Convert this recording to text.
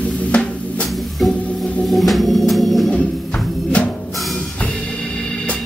(no speech)